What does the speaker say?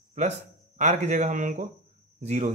Plus are की जगह हम लोगों को 0।